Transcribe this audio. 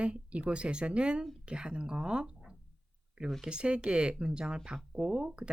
이곳에서는 이렇게 하는 거. 그리고 이렇게 세 개의 문장을 받고 그